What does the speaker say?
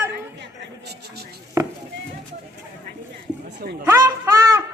हा हा.